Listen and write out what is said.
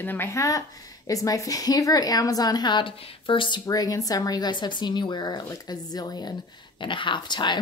And then my hat is my favorite Amazon hat for spring and summer. You guys have seen me wear it like a zillion and a half times.